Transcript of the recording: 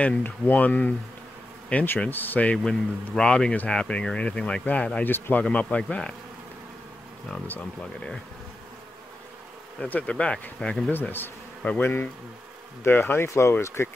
One entrance, say when the robbing is happening or anything like that, I just plug them up like that. I'll just unplug it here. That's it, they're back in business. But when the Honeyflow is